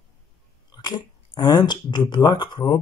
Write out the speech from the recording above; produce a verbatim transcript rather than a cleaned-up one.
Okay, and the black probe.